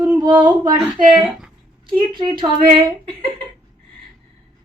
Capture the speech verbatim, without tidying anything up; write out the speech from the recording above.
বউ বাড়িতে কি ট্রিট হবে?